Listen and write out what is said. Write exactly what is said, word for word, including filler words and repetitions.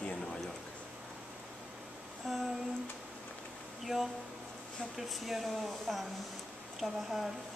En Nueva York? Um, yo, yo prefiero um, trabajar.